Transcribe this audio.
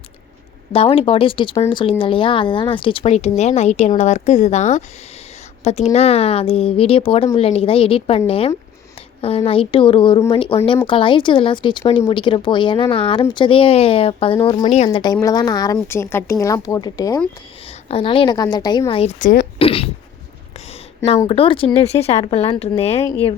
தாவணி பாடி ஸ்டிச் பண்ணணும்னு சொல்லியிருந்தேன் இல்லையா, அதை தான் நான் ஸ்டிச் பண்ணிகிட்டு இருந்தேன். நைட்டு என்னோடய ஒர்க்கு இதுதான். பார்த்திங்கன்னா அது வீடியோ போட முடியல, இன்றைக்கி தான் எடிட் பண்ணேன். நைட்டு ஒரு 1 மணி 1:45 ஆயிடுச்சு இதெல்லாம் ஸ்டிச் பண்ணி முடிக்கிறப்போ. ஏன்னா நான் ஆரம்பித்ததே 11 மணி அந்த டைமில் தான் நான் ஆரம்பித்தேன், கட்டிங்கெல்லாம் போட்டுட்டு. அதனால் எனக்கு அந்த டைம் ஆயிடுச்சு. நான் உங்கள்கிட்ட ஒரு சின்ன விஷயம் ஷேர் பண்ணலான்ட்டு இருந்தேன்.